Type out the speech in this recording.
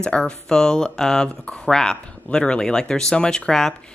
Are full of crap, literally. Like there's so much crap.